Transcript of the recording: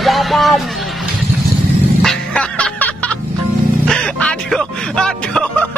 Jalan. Aduh, aduh.